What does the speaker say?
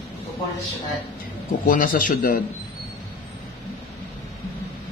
Kuko na sa syudad. Kuko na sa syudad.